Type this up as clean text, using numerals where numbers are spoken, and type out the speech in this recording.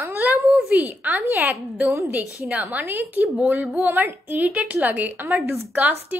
Bangla movie আমি একদম দেখি না, মানে কি বলবো, আমার ইরিটেট লাগে, আমার ডিসগাস্টিং।